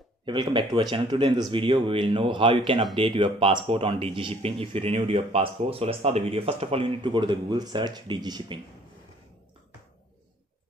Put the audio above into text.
Hey, welcome back to our channel. Today in this video we will know how you can update your passport on DigiShipping if you renewed your passport. So let's start the video. First of all, you need to go to the Google search DigiShipping.